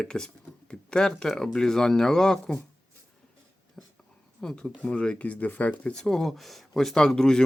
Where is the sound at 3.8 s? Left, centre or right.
Centre.